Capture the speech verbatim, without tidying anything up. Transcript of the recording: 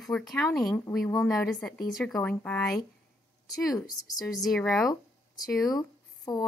If we're counting, we will notice that these are going by twos. So zero, two, four,